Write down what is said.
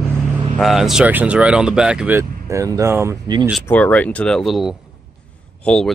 Instructions are right on the back of it, and you can just pour it right into that little hole where